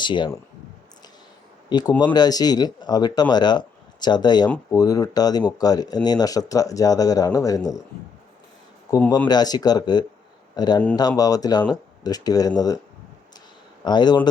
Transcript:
രാശിയാണ്. ഈ കുംഭം രാശിയിൽ അവിട്ടമര, ചതയം, പൂരുരുട്ടാതി മുക്കാൽ എന്നീ നക്ഷത്ര ജാതകരാണ് വരുന്നത്. കുംഭം രാശിക്കാർക്ക് രണ്ടാം ഭാവത്തിലാണ് ദൃഷ്ടി വരുന്നത്. ആയതുകൊണ്ട്.